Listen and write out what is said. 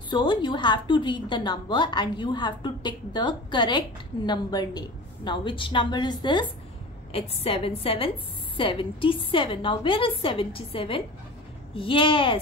So you have to read the number and you have to tick the correct number name. Now which number is this? It's 7 7 77. Now where is 77? Yes,